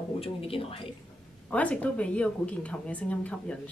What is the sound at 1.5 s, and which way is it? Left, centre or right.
Speech, centre.